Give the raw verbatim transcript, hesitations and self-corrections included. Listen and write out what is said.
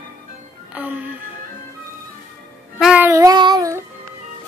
Um, mommy, mommy.